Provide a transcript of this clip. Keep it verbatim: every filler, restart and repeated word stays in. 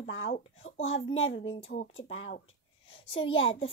About or have never been talked about. So yeah, the